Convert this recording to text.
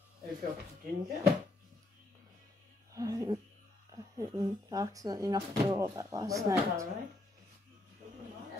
A drop of ginger. I accidentally knocked it over last night. All right.